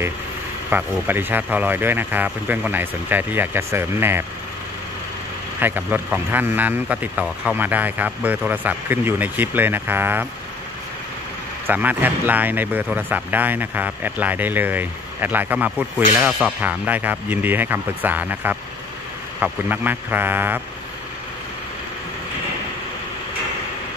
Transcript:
ฝากอู่ปริชาติทอลอยด้วยนะครับ เพื่อนๆคนไหนสนใจที่อยากจะเสริมแหนบ ให้กับรถของท่านนั้นก็ติดต่อเข้ามาได้ครับ เบอร์โทรศัพท์ขึ้นอยู่ในคลิปเลยนะครับ สามารถ add ไลน์ในเบอร์โทรศัพท์ได้นะครับ add ไลน์ได้เลย add ไลน์เข้ามาพูดคุยแล้วก็สอบถามได้ครับ ยินดีให้คำปรึกษานะครับ ขอบคุณมากๆครับ